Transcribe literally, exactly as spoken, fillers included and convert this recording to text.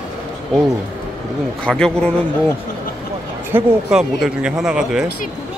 어우, 그리고 뭐 가격으로는 뭐 최고가 모델 중에 하나가 돼.